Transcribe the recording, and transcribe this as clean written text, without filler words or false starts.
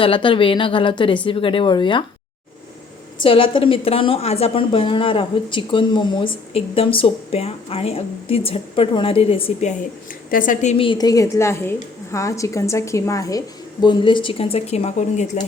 चला तर वेळ न घालवता रेसिपीकडे वळूया. चला तर मित्रांनो, आज आपण बनवणार आहोत चिकन मोमोज. एकदम सोप्या आणि अगदी झटपट होणारी रेसिपी आहे. त्यासाठी मी इथे घेतला आहे हा चिकनचा खिमा आहे, बोनलेस चिकनचा खिमा करून घेतला आहे.